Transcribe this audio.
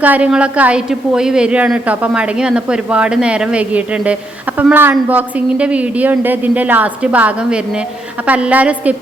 കാര്യങ്ങളൊക്കെ ആയിട്ട് പോയി വരികയാണ് കേട്ടോ. അപ്പം മടങ്ങി വന്നപ്പോൾ ഒരുപാട് നേരം വൈകിയിട്ടുണ്ട്. അപ്പം നമ്മൾ അൺബോക്സിങ്ങിന്റെ വീഡിയോ ഉണ്ട്, ഇതിന്റെ ലാസ്റ്റ് ഭാഗം വരുന്നത്. അപ്പം എല്ലാവരും സ്കിപ്പ്